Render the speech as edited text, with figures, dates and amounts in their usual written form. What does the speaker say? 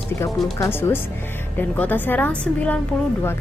30 kasus dan Kota Serang 92